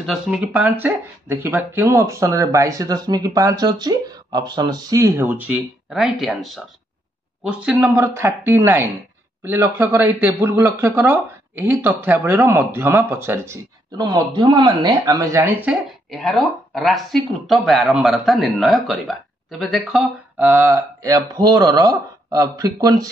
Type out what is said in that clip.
22.5। ଦେଖିବା କେଉଁ ଅପସନରେ 22.5 ଅଛି। ଅପସନ୍ ସି ହେଉଛି right answer. Question number 39। ପିଲେ ଲକ୍ଷ୍ୟ କର, ଏଇ ଟେବୁଲକୁ ଲକ୍ଷ୍ୟ କର। ଏହି ତଥ୍ୟାବଳୀର ମଧ୍ୟମା ପଚାରିଛି। ତେଣୁ ମଧ୍ୟମା ମାନେ ଆମେ ଜାଣିଛେ ଏହାର ରାଶିକୃତ ବାରମ୍ବାରତା ନିର୍ଣ୍ଣୟ କରିବା। ତେବେ ଦେଖ, 4ର ଫ୍ରିକ୍ୱେନ୍ସି।